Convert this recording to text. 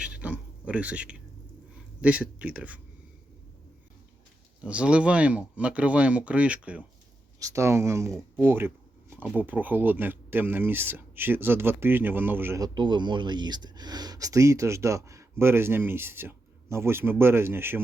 Бачите, там рисочки. 10 літрів. Заливаємо, накриваємо кришкою, ставимо в погріб або прохолодне темне місце. Ще за 2 тижні воно вже готове, можна їсти. Стоїть аж до березня місяця. На 8 березня ще.